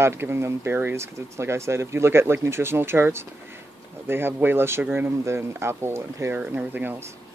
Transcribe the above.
Giving them berries, because it's like I said, if you look at like nutritional charts, they have way less sugar in them than apple and pear and everything else.